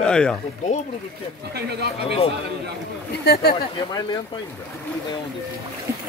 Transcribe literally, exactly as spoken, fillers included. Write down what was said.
Aí, ó. O dobro do que aqui. O dobro. Então aqui é mais lento ainda.